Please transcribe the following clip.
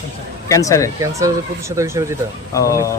ক্যান্সারের। ক্যান্সারের প্রতিষেধক হিসেবে যেটা। ও।